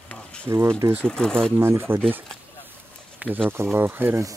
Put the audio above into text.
Reward those who provide money for this. Jazakallah khairan.